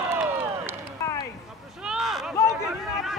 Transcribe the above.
Logan, you're not.